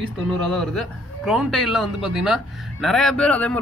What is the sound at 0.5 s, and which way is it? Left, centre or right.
A man's voice, centre.